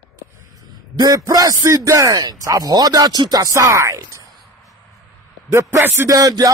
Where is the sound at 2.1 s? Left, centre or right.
Right.